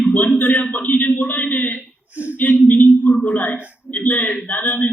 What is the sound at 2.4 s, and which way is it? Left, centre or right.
A man's voice, left.